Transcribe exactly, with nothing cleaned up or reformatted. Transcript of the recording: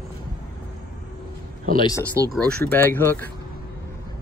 How nice is this little grocery bag hook.